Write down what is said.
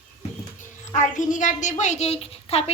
আর vinegar দেবো, এই যে খাপে।